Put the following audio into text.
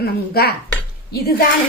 இதுதான்.